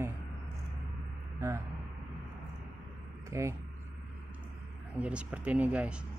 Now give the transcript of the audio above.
Nah, oke. Jadi seperti ini guys.